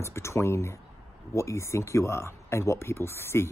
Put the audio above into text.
Between what you think you are and what people see.